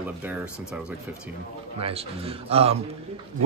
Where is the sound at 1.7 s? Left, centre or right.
Centre.